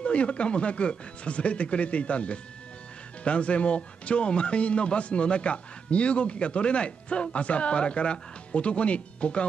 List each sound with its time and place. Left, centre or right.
0.0 s a man's voice: left